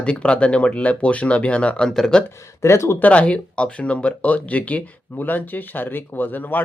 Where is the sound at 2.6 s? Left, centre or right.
Left.